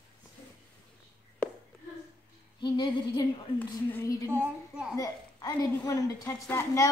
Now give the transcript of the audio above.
He knew that he didn't want him to, that I didn't want him to touch that. No.